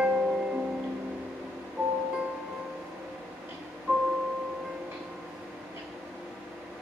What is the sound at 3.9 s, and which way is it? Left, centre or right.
Music, right.